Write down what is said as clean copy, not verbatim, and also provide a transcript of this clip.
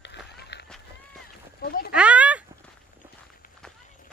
Ah!